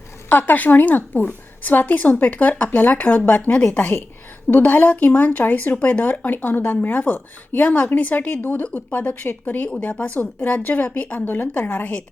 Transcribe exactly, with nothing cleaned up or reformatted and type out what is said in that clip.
आकाशवाणी नागपूर, स्वाती सोनपेठकर आपल्याला ठळक बातम्या देत आहे. दुधाला किमान चाळीस रुपये दर आणि अनुदान मिळावं या मागणीसाठी दूध उत्पादक शेतकरी उद्यापासून राज्यव्यापी आंदोलन करणार आहेत.